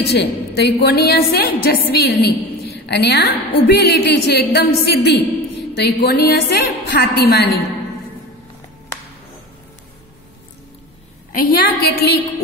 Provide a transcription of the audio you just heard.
છે, તો એ કોની હશે? જસવીરની. અને આ ઊભી લીટી છે એકદમ સીધી, તો એ કોની હશે? ફાતિમાની. અહીંયા કેટલીક